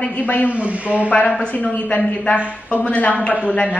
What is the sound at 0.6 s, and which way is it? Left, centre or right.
Speech, right.